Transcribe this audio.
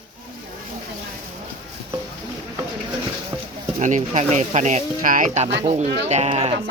อันนี้ทางนี้แผนกขายตำบักหุ่งจ้า